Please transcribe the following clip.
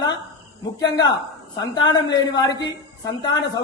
ముఖ్యంగా సంతానం లేని వారికి సంతాన.